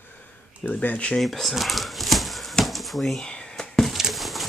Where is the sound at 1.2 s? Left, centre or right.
Centre.